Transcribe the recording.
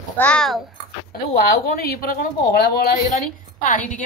ଆରେ ୱାଉ କଣ? ଇଏ ପୁରା କଣ ବହଳା ବହଳା ହେଇଗଲାଣି ପାଣି ଟିକେ।